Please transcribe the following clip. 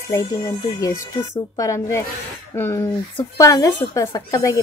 Lighting ಅಂತೂ ಎಷ್ಟು super ಅಂದರೆ ಸೂಪರ್ ಅಂದರೆ ಸೂಪರ್, ಸಕ್ಕತ್ತಾಗಿ.